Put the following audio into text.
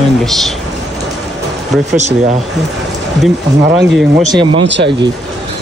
English breakfast ཡ། འདི་ང་རང་གི་ངོ་ཤེས་མང་ཆེ་གི།